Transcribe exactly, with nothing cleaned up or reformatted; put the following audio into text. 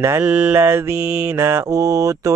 الذين أوتوا.